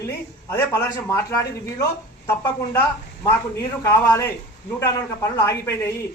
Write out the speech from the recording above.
అదే పలర్షం మాట్లాడి రివ్యూలో తప్పకుండా మాకు నీరు కావాలి, 104 పనులు ఆగిపోయినాయి.